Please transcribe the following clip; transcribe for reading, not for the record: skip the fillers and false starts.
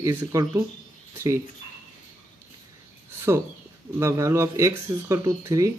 Is equal to 3. So the value of x is equal to 3.